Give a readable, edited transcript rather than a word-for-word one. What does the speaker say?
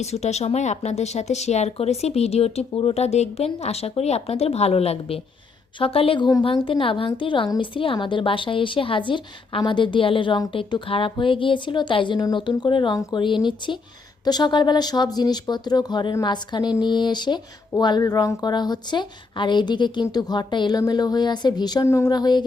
কিছুটা সময় আপনাদের সাথে শেয়ার করেছি। ভিডিওটি পুরোটা দেখবেন, আশা করি আপনাদের ভালো লাগবে। সকালে ঘুম ভাঙতে না ভাঙতে রং মিস্ত্রি আমাদের বাসায় এসে হাজির। আমাদের দেয়ালের রংটা একটু খারাপ হয়ে গিয়েছিল, তাই জন্য নতুন করে রং করিয়ে নিচ্ছি। তো সকালবেলা সব জিনিসপত্র ঘরের মাঝখানে নিয়ে এসে ওয়াল রং করা হচ্ছে। আর এইদিকে কিন্তু ঘরটা এলোমেলো হয়ে আছে, ভীষণ নোংরা হয়ে।